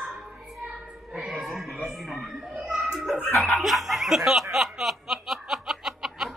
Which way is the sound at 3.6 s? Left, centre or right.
Centre.